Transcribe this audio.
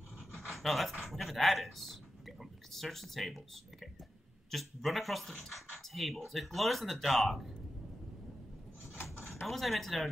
No, that's whatever that is. Okay, search the tables. Okay. Just run across the tables. It glows in the dark. How was I meant to know?